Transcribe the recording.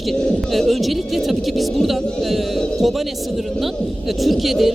Öncelikle tabii ki biz buradan Kobane sınırından Türkiye.